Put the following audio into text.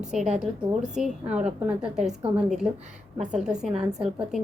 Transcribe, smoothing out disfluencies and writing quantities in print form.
ಸೈಡಾದರೂ ತೋರಿಸಿ ಅವ್ರ ಅಪ್ಪನ ಹತ್ರ ತರಿಸ್ಕೊಂಬಂದಿದ್ಲು ಮಸಾಲೆ ದೋಸೆ. ನಾನು ಸ್ವಲ್ಪ.